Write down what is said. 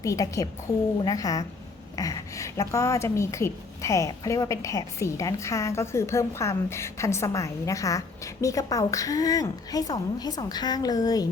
มีตะเข็บคู่นะคะ แล้วก็จะมีคลิปแถบเขาเรียกว่าเป็นแถบสีด้านข้างก็คือเพิ่มความทันสมัยนะคะ มีกระเป๋าข้างให้สองข้างเลย